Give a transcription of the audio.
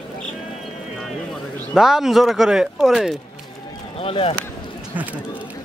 দান জোরে করে ওরে।